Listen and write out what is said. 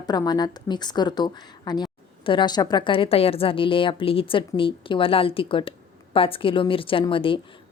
प्रमाणात मिक्स करतो. आणि तर अशा प्रकारे तयार झालेली आहे आपली ही चटणी किंवा लाल तिखट 5 किलो मिरच्यांमध्ये.